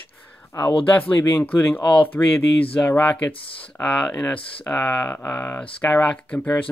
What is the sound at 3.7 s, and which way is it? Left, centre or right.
Speech, centre.